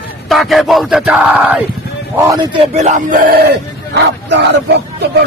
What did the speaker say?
তাকে বলতে চাই, অনীতি বিলম্বে আপনার বক্তব্য।